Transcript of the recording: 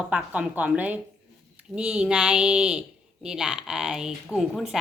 ปากกล่อมๆเลย นี่ไง นี่แหละไอ้กุ้งคุณสา